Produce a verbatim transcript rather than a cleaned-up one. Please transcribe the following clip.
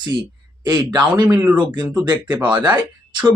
এই Downey mildew রোগ কিন্তু দেখতে পাওয়া যায়। ছবি।